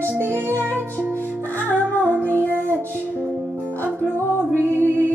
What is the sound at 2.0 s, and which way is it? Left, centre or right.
Music, right.